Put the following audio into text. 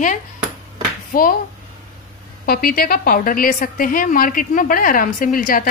है वो पपीते का पाउडर ले सकते हैं, मार्केट में बड़े आराम से मिल जाता।